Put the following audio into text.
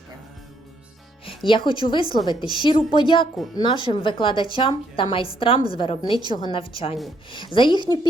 Я хочу висловити щиру подяку нашим викладачам та майстрам з виробничого навчання за їхню